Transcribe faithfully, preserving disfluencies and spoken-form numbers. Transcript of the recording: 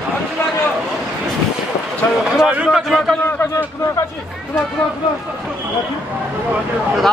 자, 여기까지, 여기까지, 여기까지, 여기까지. 그만, 그만, 그만.